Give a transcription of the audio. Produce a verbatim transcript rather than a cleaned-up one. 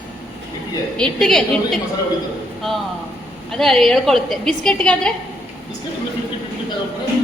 ಹಿಟ್ಟಿಗೆ. ಹಿಟ್ಟಿಗೆ, ಹಿಟ್ಟಿಗೆ. ಮಸಾಲೆ ಹೊಡಿತದೆ. ಹಾಂ, ಅದೇ ಹೇಳ್ಕೊಳ್ಳುತ್ತೆ. ಬಿಸ್ಕೆಟ್ಗಾದರೆ? ಬಿಸ್ಕೆಟ್ ಅಂದ್ರೆ ಫಿಫ್ಟಿ ಫಿಫ್ಟಿ ತಗೊಂಡ್ರೆ.